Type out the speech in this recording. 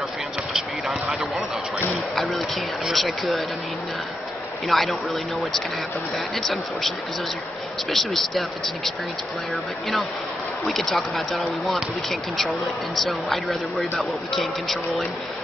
Our fans up to speed on either one of those right now. I really can't. I wish I could. I mean, I don't really know what's going to happen with that, and it's unfortunate because those are, especially with Steph, it's an experienced player. But, we can talk about that all we want, but we can't control it. And so I'd rather worry about what we can control. And